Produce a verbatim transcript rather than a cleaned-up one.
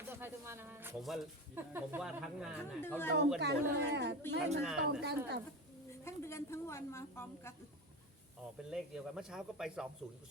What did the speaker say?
ตัวใครตัวมันนะคะ ผมว่าผมว่าทั้งงานน่ะเขา ตรง รู้กันหมด กันเลยอะไม่มันตรงกันกับ ทั้งเดือนทั้งวันมาพร้อมกัน ออกเป็นเลขเดียวกันเมื่อเช้าก็ไปสองศูนย์